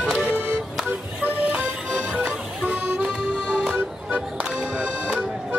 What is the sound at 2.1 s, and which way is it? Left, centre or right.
Music, right.